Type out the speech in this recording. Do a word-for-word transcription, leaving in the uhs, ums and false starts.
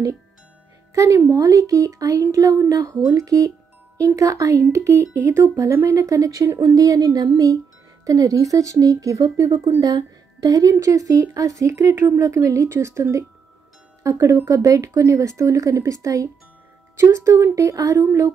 కానీ మాలీకి ఆ ఇంట్లో ఉన్న హోల్కి ఇంకా ఆ ఇంటికి ఏదో బలమైన కనెక్షన్ ఉంది అని నమ్మి తన రీసెర్చ్ని గివప్ ఇవ్వకుండా ధైర్యం చేసి ఆ సీక్రెట్ రూమ్లోకి వెళ్ళి చూస్తుంది. అక్కడ ఒక బెడ్, కొన్ని వస్తువులు కనిపిస్తాయి. చూస్తూ ఉంటే ఆ రూమ్లో